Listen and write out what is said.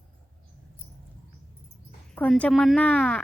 కొంచెమన్నా.